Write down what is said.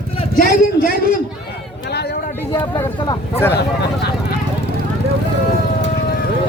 जय भीम, जय भीम. चला, एवढा डीजे आपल्याकडे, चला. चला.